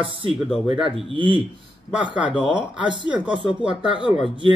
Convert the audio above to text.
စံးကဒီးဝဲဒၣ်ဒ်အံၤ, ဘၣ်ဃးဒီး အာဆီယံကီၢ်စၢဖှိၣ်အတၢ်အၢၣ်လီၤ